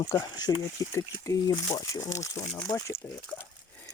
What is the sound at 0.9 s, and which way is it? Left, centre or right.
Speech, left.